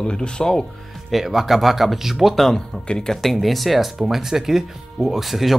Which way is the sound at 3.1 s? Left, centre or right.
Centre.